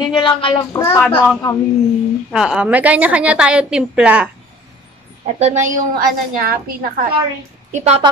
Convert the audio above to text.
Hindi nyo lang alam kung paano ang aming. Oo, may kanya-kanya tayong timpla. Ito na yung ano niya, pinaka Sorry. Ipapa.